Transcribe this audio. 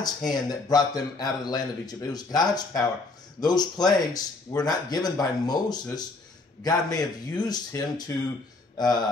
Hand that brought them out of the land of Egypt. It was God's power. Those plagues were not given by Moses. God may have used him to